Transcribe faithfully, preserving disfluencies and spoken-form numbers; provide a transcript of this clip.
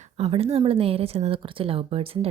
അവിടെ നിന്ന് നമ്മൾ നേരെ ചെന്നത് കുറച്ച് ലവ് ബേർഡ്സിന്റെ.